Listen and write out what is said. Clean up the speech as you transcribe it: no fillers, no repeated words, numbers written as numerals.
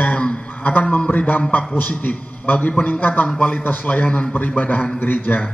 Akan memberi dampak positif bagi peningkatan kualitas layanan peribadahan gereja.